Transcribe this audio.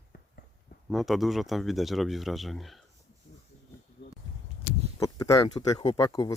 No to dużo tam widać, robi wrażenie. Podpytałem tutaj chłopaków o